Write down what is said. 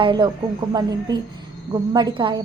కుంకుమ నింపి గుమ్మడికాయ.